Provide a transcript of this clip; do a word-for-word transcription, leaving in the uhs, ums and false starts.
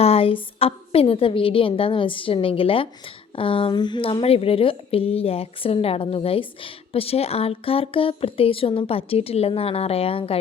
Guys, അപ്പം ഇന്നത്തെ video എന്താണെന്ന് വെച്ചിട്ടുണ്ടെങ്കിൽ, നമ്മളിവിടെ ഒരു വലിയ ആക്സിഡൻറ്റ് നടന്നു ഗൈസ്. പക്ഷേ ആൾക്കാർക്ക് പ്രത്യേകിച്ചൊന്നും പറ്റിയിട്ടില്ലെന്നാണ് അറിയാൻ.